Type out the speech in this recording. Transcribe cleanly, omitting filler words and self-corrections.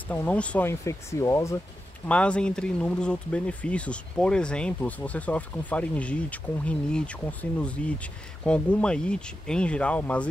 Não só infecciosa, mas entre inúmeros outros benefícios. Por exemplo, se você sofre com faringite, com rinite, com sinusite, com alguma ite em geral, mas